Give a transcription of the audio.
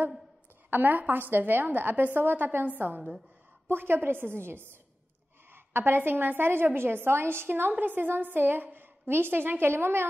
A maior parte da venda, a pessoa está pensando: por que eu preciso disso? Aparecem uma série de objeções que não precisam ser vistas naquele momento.